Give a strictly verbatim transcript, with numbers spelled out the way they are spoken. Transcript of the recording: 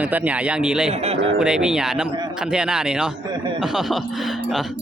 ตัดหญ้าอย่างดีเลยผู้ใดมีหญ้าน้ำคันแท่หน้านี่เนาะ อ่ะ